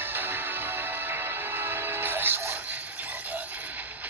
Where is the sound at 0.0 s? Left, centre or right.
Right.